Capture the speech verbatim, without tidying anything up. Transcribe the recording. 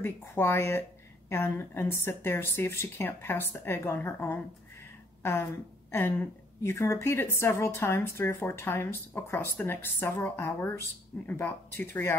Be quiet and, and sit there, see if she can't pass the egg on her own. Um, and you can repeat it several times, three or four times across the next several hours, about two, three hours.